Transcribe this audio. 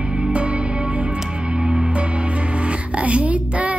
I hate that.